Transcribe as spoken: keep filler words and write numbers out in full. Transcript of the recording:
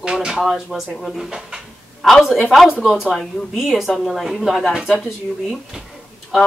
Going to college wasn't really, I was, if I was to go to like U B or something, like even though I got accepted to U B,